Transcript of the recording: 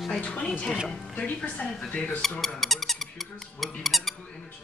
By 2010, 30% of the data stored on the world's computers will be medical images.